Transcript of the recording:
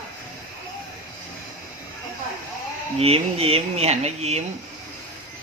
ยิ้มยิ้มมีหันมายิ้ม